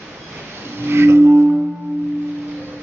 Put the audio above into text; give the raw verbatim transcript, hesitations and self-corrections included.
Shalom.